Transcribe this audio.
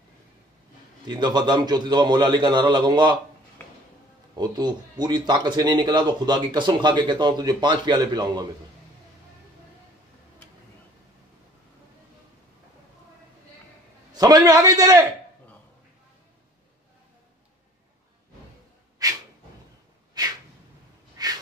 3 दफा दम, चौथी दफा मौला अली का नारा लगाऊंगा और तू पूरी ताकत से नहीं निकला तो खुदा की कसम खा के कहता हूं तुझे 5 प्याले पिलाऊंगा मैं। फिर समझ में आ गई तेरे?